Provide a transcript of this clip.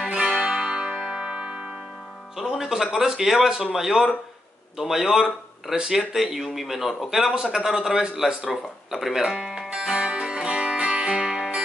Son los únicos acordes que lleva: sol mayor, do mayor, re 7 y un mi menor. Ok, vamos a cantar otra vez la estrofa, la primera.